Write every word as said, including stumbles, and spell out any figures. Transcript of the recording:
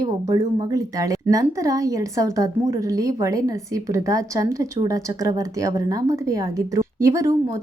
ಒಬ್ಬಳು ಮಗಳಿದ್ದಾಳೆ. ನಂತರ ಎರಡ್ ಸಾವಿರದ ಹದಿಮೂರರಲ್ಲಿ ಹೊಳೆ ನರಸೀಪುರದ ಚಂದ್ರಚೂಡ ಚಕ್ರವರ್ತಿ ಅವರನ್ನ ಮದುವೆಯಾಗಿದ್ರು. ಇವರು.